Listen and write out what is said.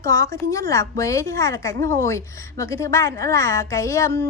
Có cái thứ nhất là quế, thứ hai là cánh hồi, và cái thứ ba nữa là cái.